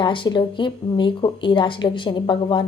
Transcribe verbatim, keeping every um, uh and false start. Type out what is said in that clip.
రాశిలోకి మీకు ఈ రాశిలోకి శని భగవాన్.